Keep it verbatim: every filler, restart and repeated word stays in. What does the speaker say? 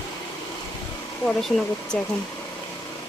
পড়াশোনা করছে এখন।